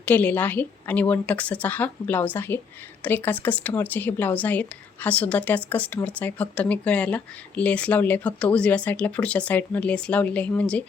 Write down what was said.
केलेला आहे आणि वन टक्सचा हा ब्लाऊज आहे. तर एकाच कस्टमरचे हे ब्लाऊज आहेत. हा सुद्धा त्याच कस्टमरचा आहे, फक्त मी गळ्याला लेस लावले आहे, फक्त उजव्या साईडला पुढच्या साईडनं लेस लावलेली आहे, म्हणजे.